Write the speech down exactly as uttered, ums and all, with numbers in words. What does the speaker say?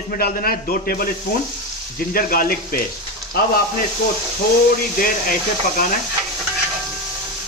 इसमें डाल देना है दो table spoon ginger garlic paste. अब आपने इसको थोड़ी देर ऐसे पकाना है।